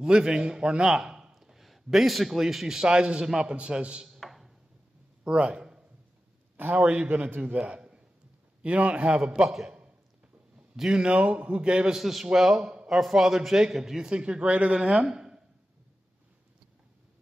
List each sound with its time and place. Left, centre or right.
0.0 s a man's voice: centre
4.2 s a sound: centre
5.2 s speech: centre
6.5 s a man's voice: right
7.5 s a sound: centre
8.6 s speech: right
9.2 s a man's voice: centre
10.9 s speech: centre
12.0 s a man's voice: centre
14.1 s speech: right